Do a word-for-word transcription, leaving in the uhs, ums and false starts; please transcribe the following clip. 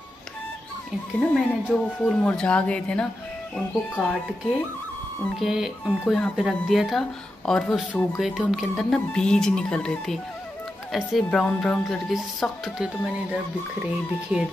इनके ना मैंने जो वो फूल मुरझा गए थे ना, उनको काट के उनके उनको यहाँ पे रख दिया था और वो सूख गए थे। उनके अंदर ना बीज निकल रहे थे, ऐसे brown brown colour के सख्त थे, तो मैंने इधर बिखरे बिखेर।